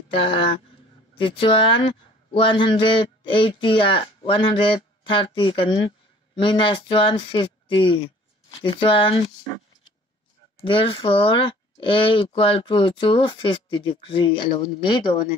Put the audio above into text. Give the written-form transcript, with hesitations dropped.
Ta. Tichuan 180 ah 130 kan minus chuan 50. Tichuan therefore A equal to chu 50 degree alo ni mai dawn.